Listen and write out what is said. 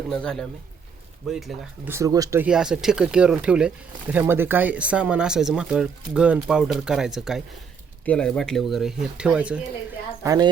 लग्न झालं मी बघितलं का? दुसरी गोष्ट, ही असं ठिक करून ठेवलंय, तर ह्यामध्ये काय सामान असायचं महत्त्व, गन पावडर करायचं, काय तेला बाटले वगैरे हे ठेवायचं आणि.